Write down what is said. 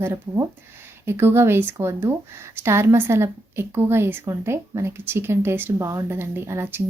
పువ్వు ఎక్కువగా వేసుకోవద్దు. స్టార్ మసాలా ఎక్కువగా వేసుకుంటే మనకి చికెన్ టేస్ట్ బాగుండదండి. అలా చిన్న.